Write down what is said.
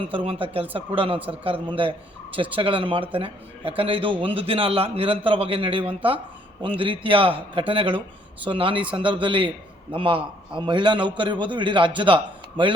ತರುವಂಥ ಕೆಲಸ ಕೂಡ ನಾನು ಸರ್ಕಾರದ ಮುಂದೆ ಚರ್ಚೆಗಳನ್ನು ಮಾಡ್ತೇನೆ. ಯಾಕಂದರೆ ಇದು ಒಂದು ದಿನ ಅಲ್ಲ, ನಿರಂತರವಾಗಿ ನಡೆಯುವಂಥ ಒಂದು ರೀತಿಯ ಘಟನೆಗಳು. ಸೊ ನಾನು ಈ ಸಂದರ್ಭದಲ್ಲಿ ನಮ್ಮ ಮಹಿಳಾ ನೌಕರರಿರ್ಬೋದು, ಇಡೀ ರಾಜ್ಯದ ಮಹಿಳಾ.